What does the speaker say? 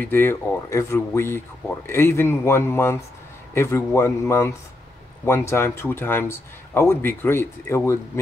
Day or every week or even 1 month, every 1 month, one time, two times. I would be great. It would.